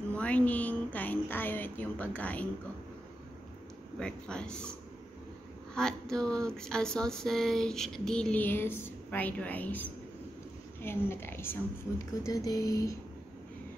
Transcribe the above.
Morning! Kain tayo. Ito yung pagkain ko. Breakfast. Hot dogs, sausage, dilis, fried rice. Ayan na guys, ang food ko today.